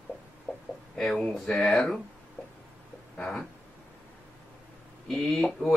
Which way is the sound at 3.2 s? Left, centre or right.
Centre.